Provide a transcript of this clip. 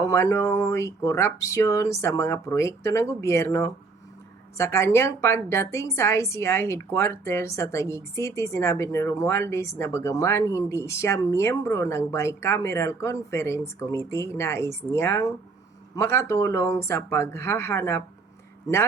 Umano'y korupsyon sa mga proyekto ng gobyerno. Sa kanyang pagdating sa ICI headquarters sa Taguig City, sinabi ni Romualdez na bagaman hindi siya miyembro ng Bicameral Conference Committee, nais niyang makatulong sa paghahanap ng